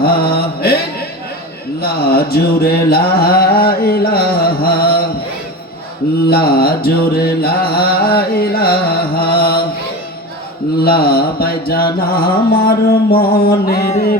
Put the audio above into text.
লা জোরে লা ইলাহা, লা জোরে লা ইলাহা, লা ভাইজান আমার মনের।